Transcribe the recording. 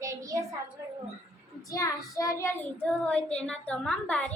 Radio સાંભળવો. જ્યાં આશ્રય લીધો હોય તેના તમામ બારી.